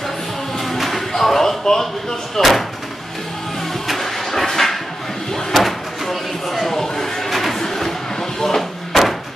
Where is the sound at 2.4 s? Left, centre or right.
Centre.